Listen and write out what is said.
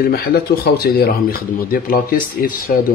المحلات وخوتي اللي راهم يخدموا des plaquistes يستفادوا.